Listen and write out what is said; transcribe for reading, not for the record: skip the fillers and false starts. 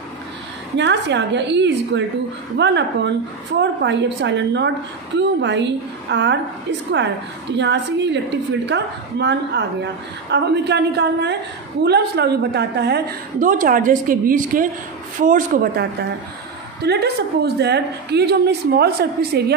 यहाँ से आ गया E is equal to 1 upon 4 pi epsilon naught Q by R square। तो यहाँ से ये इलेक्ट्रिक फील्ड का मान आ गया। अब हमें क्या निकालना है? कूलम्स लॉ जो बताता है, दो चार्जेस के बीच के फोर्स को बताता है। तो let us suppose that कि ये जो हमने small surface area